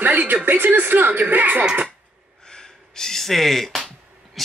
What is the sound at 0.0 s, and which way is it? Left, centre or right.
Speech, right.